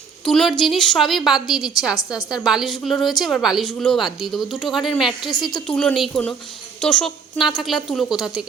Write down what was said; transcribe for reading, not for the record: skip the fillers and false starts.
তুলোর জিনিস সবই বাদ দিয়ে দিচ্ছি আস্তে আস্তে। আর বালিশগুলো রয়েছে, এবার বালিশগুলোও বাদ দিয়ে দেবো। দুটো ঘরের ম্যাট্রেসই তো তুলো নেই কোনো, তোষক না থাকলে আর তুলো কোথা থেকে।